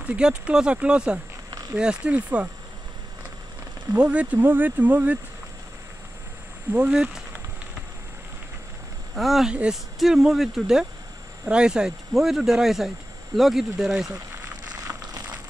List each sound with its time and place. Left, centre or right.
0.0 s speech: centre
3.9 s speech: centre
6.7 s speech: right
9.1 s speech: centre
9.5 s speech: centre